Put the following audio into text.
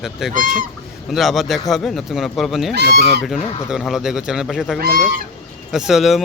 করছি। বন্ধুরা, আবার দেখা হবে নতুন কোনো পর্ব নিয়ে, নতুন কোনো ভিডিও নিয়ে। ততক্ষণ ভালো দেখো, চ্যানেলের পাশে থাকুন বন্ধুরা। আসসালামু।